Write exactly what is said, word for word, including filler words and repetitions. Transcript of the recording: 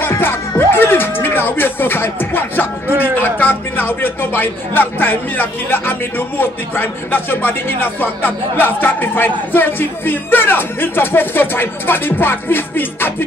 Talk, we kill him, me now waste no time. One shot to the heart, cause me now waste no mind. Long time me a killer and me do most the crime. Dash your body in a swamp that last can't be fine. Searching for him brother, it's a pop so fine. Body part, piece, piece, happy.